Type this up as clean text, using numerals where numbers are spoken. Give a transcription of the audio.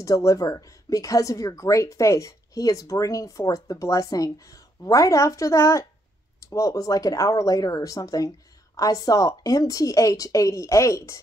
Deliver. Because of your great faith, he is bringing forth the blessing. Right after that, well, it was like an hour later or something, I saw MTH 88.